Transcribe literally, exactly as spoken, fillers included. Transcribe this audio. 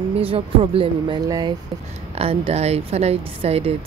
Major problem in my life, and I finally decided.